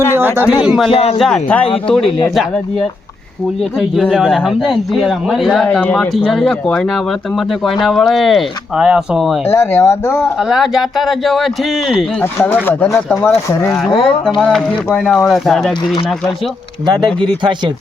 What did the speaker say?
લેવા તમે. નથી મળે, જા થાય ઈ તોડી લે જા. દાદાજી યાર, પોલિયો થઈ ગયો લેવાને સમજાય ને તું યાર, મરી જાય યાર. તમારથી યાર કોઈ ના વળે, તમારથી કોઈ ના વળે. આયા છો ઓય. એટલે રહેવા દો. અલા જાતા રહેજો અહીંથી. આ તમે બધાના તમારા શરીર જુઓ, તમારાથી કોઈ ના વળે. દાદાગીરી ના કરશો. દાદાગીરી થશે.